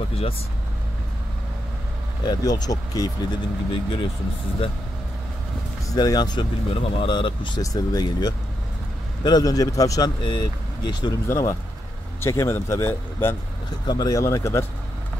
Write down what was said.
Bakacağız. Evet, yol çok keyifli, dediğim gibi görüyorsunuz siz de. Sizlere yansıyor mu bilmiyorum ama ara ara kuş sesleri de geliyor. Biraz önce bir tavşan geçti önümüzden ama çekemedim tabii. Ben kamerayı alana kadar.